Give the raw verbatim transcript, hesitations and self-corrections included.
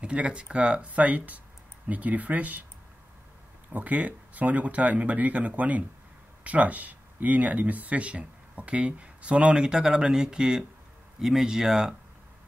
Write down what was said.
Nikija katika site nikirefresh, okay, so unajua kuta imebadilika, imekuwa nini? Trash. Hii ni administration. Okay, so now nikitaka labda niweke image ya.